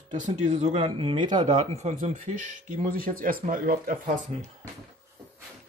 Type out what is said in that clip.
Das sind diese sogenannten Metadaten von so einem Fisch. Die muss ich jetzt erstmal überhaupt erfassen.